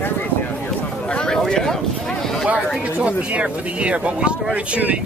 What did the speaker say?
Oh, yeah? Well, I think it's off the air for the year, but we started shooting.